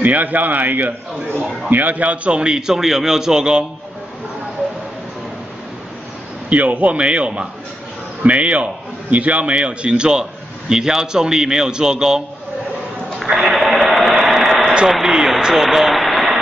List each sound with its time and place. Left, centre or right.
0.0 s a man's voice: right; by 3.6 s centre
6.5 s a man's voice: right; by 12.2 s centre
13.3 s a sound: centre
14.9 s speech: centre